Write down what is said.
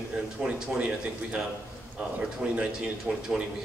And 2020, I think we have, or 2019 and 2020, we